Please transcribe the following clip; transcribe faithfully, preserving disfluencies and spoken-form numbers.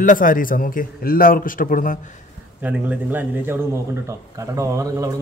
സാരീസാണ് നോക്കിയേ, എല്ലാവർക്കും ഇഷ്ടപ്പെടുന്ന. ഞാൻ നിങ്ങൾ നിങ്ങൾ അഞ്ചിലേക്ക് അവിടെ നോക്കണ്ട കേട്ടോ. കടയുടെ ഓണർ നിങ്ങൾ അവിടെ.